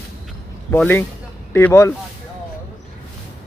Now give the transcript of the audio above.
Bowling T ball.